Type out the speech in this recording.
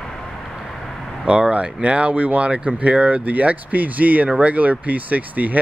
All right, now we want to compare the XPG and a regular P60